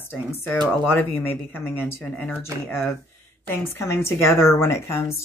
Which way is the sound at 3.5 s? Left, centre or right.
Left.